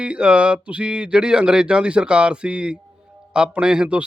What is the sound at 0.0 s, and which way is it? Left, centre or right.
Speech, centre.